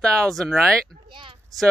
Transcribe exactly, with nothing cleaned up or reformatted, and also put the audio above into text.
Thousand, right? Yeah. So.